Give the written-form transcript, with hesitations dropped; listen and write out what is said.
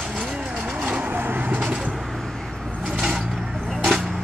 Eu nem lembro lá.